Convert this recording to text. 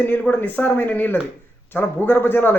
నీళ్ళు కూడా నిస్సారమైన నీళ్ళు, అవి చాలా భూగర్భ జలాలు.